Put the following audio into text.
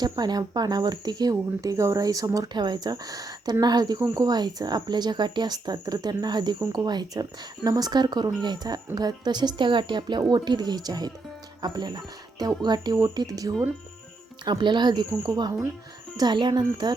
पानावरती घेऊन ते गौराईसमोर ठेवायचं, त्यांना हळदी कुंकू व्हायचं. आपल्या ज्या गाठी असतात तर त्यांना हळदी कुंकू व्हायचं, नमस्कार करून घ्यायचा. तसेच त्या गाठी आपल्या ओटीत घ्यायच्या आहेत. आपल्याला त्या गाठी ओटीत घेऊन आपल्याला हळदी कुंकू वाहून झाल्यानंतर.